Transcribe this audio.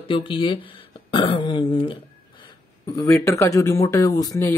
सकते हो कि ये वेटर का जो रिमोट है उसने।